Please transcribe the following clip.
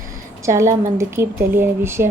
చాలామందికి తెలియని విషయం.